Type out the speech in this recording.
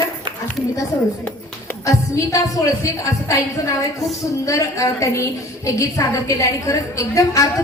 अस्मिता सोळसे. अस्मिता सोळसे असं ताईंचं नाव आहे. खूप सुंदर त्यांनी हे गीत सादर केले आणि खरंच एकदम अर्थ.